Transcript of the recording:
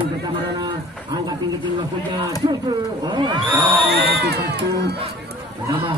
Pertama Rona angkat tinggi-tinggi maksudnya cucu. Oh, pasti menambah.